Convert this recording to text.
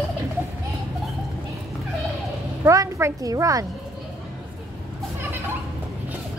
Run, Frankie, run.